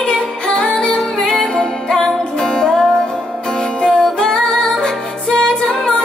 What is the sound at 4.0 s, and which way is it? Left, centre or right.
Music, centre.